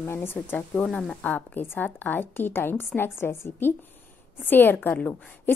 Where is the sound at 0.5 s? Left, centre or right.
Centre.